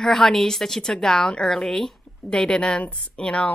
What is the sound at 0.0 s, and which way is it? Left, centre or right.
Speech, centre.